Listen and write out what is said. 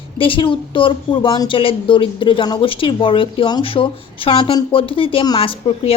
দেশের উত্তর পূর্বাঞ্চলের দরিদ্র জনগোষ্ঠীর বড় একটি অংশ সনাতন পদ্ধতিতে মাছ প্রক্রিয়া।